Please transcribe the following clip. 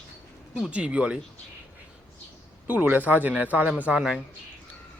သူ့ကြည့်ပြီးတော့လေသူ့လိုလဲစားခြင်းလဲစားလဲမစားနိုင်။